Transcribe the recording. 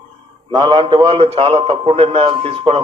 నాలాంటి వాళ్ళు చాలా తప్పు నిర్ణయాలు తీసుకోవడం.